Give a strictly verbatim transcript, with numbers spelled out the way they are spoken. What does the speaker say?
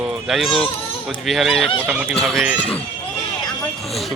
যাই হোক, কোচবিহারে মোটামুটিভাবে।